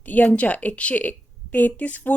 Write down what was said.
यांच्या 133 फूट.